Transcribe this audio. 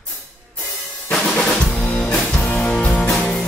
(no speech)